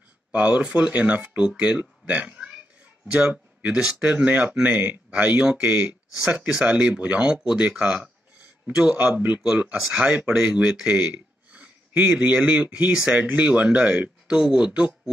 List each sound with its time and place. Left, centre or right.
0.3 s speech: centre
4.2 s speech: right
9.8 s speech: centre